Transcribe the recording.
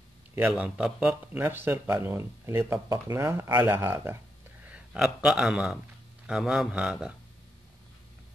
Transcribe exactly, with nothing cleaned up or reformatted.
يلا نطبق نفس القانون اللي طبقناه على هذا. أبقى أمام أمام هذا.